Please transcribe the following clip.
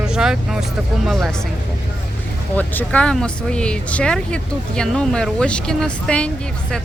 Загружають на ось таку малесеньку. От, чекаємо своєї черги. Тут є номерочки на стенді, все.